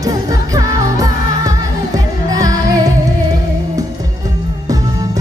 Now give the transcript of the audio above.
ถึงต้นข้าวบ้านเป็นไร